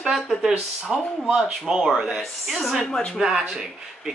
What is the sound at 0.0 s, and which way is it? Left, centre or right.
A woman's voice, centre.